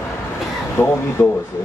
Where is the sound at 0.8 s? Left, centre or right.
Left.